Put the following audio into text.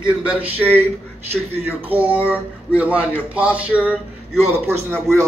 Get in better shape, strengthen your core, realign your posture. You are the person that we are.